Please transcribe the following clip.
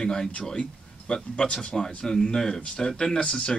I enjoy, but butterflies and nerves, they're necessary.